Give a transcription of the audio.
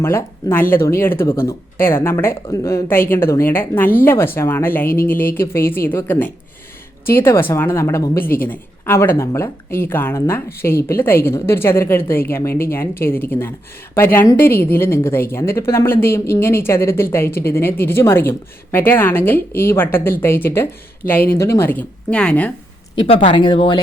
നമ്മൾ നല്ല തുണി എടുത്ത് വെക്കുന്നു. ഏതാ നമ്മുടെ തയ്ക്കേണ്ട തുണിയുടെ നല്ല വശമാണ് ലൈനിങ്ങിലേക്ക് ഫേസ് ചെയ്ത് വെക്കുന്നത്. ചീത്ത വശമാണ് നമ്മുടെ മുമ്പിലിരിക്കുന്നത്. അവിടെ നമ്മൾ ഈ കാണുന്ന ഷേപ്പിൽ തയ്ക്കുന്നു. ഇതൊരു ചതുരക്കഴുത്ത് തയ്ക്കാൻ വേണ്ടി ഞാൻ ചെയ്തിരിക്കുന്നതാണ്. അപ്പോൾ രണ്ട് രീതിയിൽ നിങ്ങൾക്ക് തയ്ക്കാം. എന്നിട്ടിപ്പോൾ നമ്മൾ എന്ത് ചെയ്യും? ഇങ്ങനെ ഈ ചതുരത്തിൽ തയ്ച്ചിട്ട് ഇതിനെ തിരിച്ചു മറിക്കും. മറ്റേതാണെങ്കിൽ ഈ വട്ടത്തിൽ തയ്ച്ചിട്ട് ലൈനിങ് തുണി മറിക്കും. ഞാൻ ഇപ്പം പറഞ്ഞതുപോലെ.